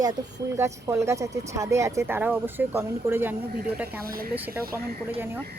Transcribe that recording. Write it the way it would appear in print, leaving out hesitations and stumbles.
এত ফুল গাছ ফল গাছ আছে ছাদে আছে, তারাও অবশ্যই কমেন্ট করে জানিও। ভিডিওটা কেমন লাগলো সেটাও কমেন্ট করে জানিও।